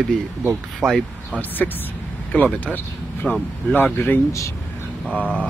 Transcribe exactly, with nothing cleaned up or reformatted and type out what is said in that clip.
Maybe about five or six kilometers from La Grange. Uh,